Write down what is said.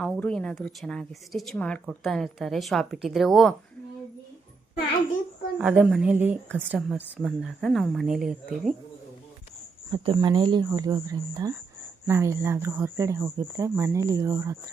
ಅವರು ಏನಾದರೂ ಚೆನ್ನಾಗಿ ಸ್ಟಿಚ್ ಮಾಡಿಕೊಡ್ತಾ ಇರ್ತಾರೆ ಶಾಪ್ ಇಟ್ಟಿದ್ರೆ. ಅದೇ ಮನೇಲಿ ಕಸ್ಟಮರ್ಸ್ ಬಂದಾಗ ನಾವು ಮನೇಲಿ ಇರ್ತೀವಿ. ಮತ್ತು ಮನೇಲಿ ಹೊಲಿಯೋದ್ರಿಂದ ನಾವೆಲ್ಲಾದರೂ ಹೊರಗಡೆ ಹೋಗಿದ್ರೆ ಮನೇಲಿ ಇರೋರ ಹತ್ರ.